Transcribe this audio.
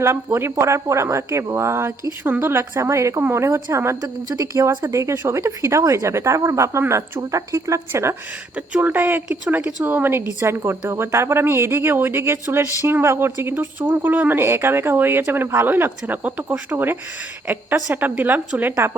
নিলাম। পরে পরার পর আমাকে বাহ কি সুন্দর লাগছে। আমার এরকম মনে হচ্ছে আমার তো যদি কেউ আজকে দেখে সবই তো ফিদা হয়ে যাবে। তারপর ভাবলাম না, চুলটা ঠিক লাগছে না, তো চুলটায় কিছু না কিছু মানে ডিজাইন করতে হবে। তারপর আমি এদিকে ওইদিকে চুলের শিং বা করছি, কিন্তু চুলগুলো মানে একা বেঁকা হয়ে গেছে, মানে ভালোই লাগছে না। কত কষ্ট করে একটা সেট দিলাম চুলের। তারপর।